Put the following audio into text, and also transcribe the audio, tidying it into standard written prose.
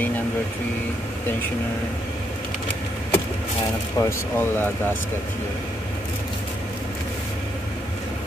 Number 3, tensioner, and of course all gasket here.